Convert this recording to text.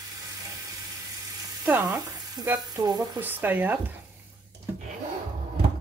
Так, готово, пусть стоят.